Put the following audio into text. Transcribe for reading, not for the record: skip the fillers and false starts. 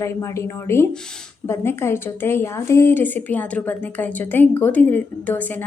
Try ಮಾಡಿ ನೋಡಿ. ಬದನೆಕಾಯಿ ಜೊತೆ ಯಾವುದೇ ರೆಸಿಪಿ ಆದರೂ ಬದನೆಕಾಯಿ ಜೊತೆ ಗೋಧಿ ದೋಸೆನ.